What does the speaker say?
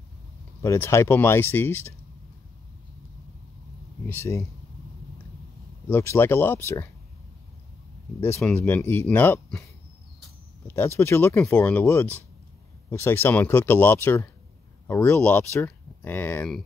But it's hypomyces. You see, it looks like a lobster. This one's been eaten up, but that's what you're looking for in the woods. Looks like someone cooked a lobster, a real lobster, and